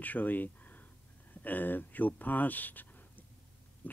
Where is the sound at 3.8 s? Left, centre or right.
Left.